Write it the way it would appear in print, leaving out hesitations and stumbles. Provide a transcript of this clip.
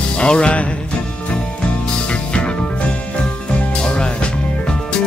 All right. All right.